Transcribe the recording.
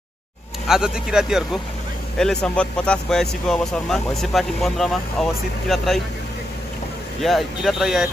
आज चाहिँ किराँतीहरूको एले सम्बत 5082 को अवसरमा भैँसेपाटी 15 मा अवस्थित किराँत राई।